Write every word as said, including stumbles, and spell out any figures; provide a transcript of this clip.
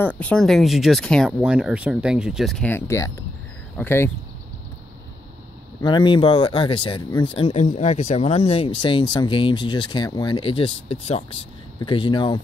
Certain things you just can't win, or certain things you just can't get. Okay? What I mean by, like I said, and, and like I said, when I'm saying some games you just can't win, it just, it sucks. Because, you know,